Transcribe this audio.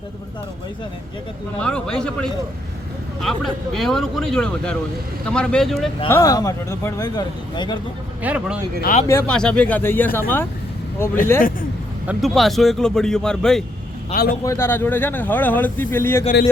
તારો ભાઈ છે ને કે તું મારો ભાઈ છે, પણ આપણે બેહવાનું કોની જોડે વધારે હોય છે? તમારા બે જોડે? હા. મારા જોડે તો ભણવાઈ કર નહીં કરતું. ક્યારે ભણવાની કરી? આ બે પાછા ભેગા થઈ ગયા સામા ઓબળી લે, અને તું પાછો એકલો પડી ગયો માર ભાઈ. આ લોકોએ તારા જોડે છે ને હળ હળતી પેલી એ કરેલી.